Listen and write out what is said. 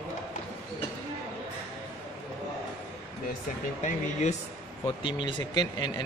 The sampling time we use 40 millisecond and